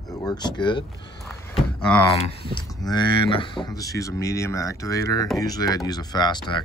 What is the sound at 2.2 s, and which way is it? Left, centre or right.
Speech, centre.